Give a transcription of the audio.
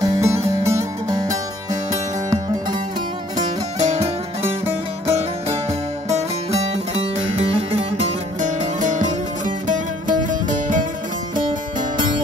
(no speech)